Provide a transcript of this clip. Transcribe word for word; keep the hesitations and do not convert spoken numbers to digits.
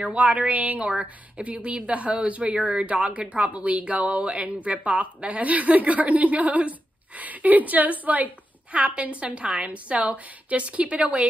You're watering, or if you leave the hose where your dog could probably go and rip off the head of the gardening hose. It just like happens sometimes. So just keep it away.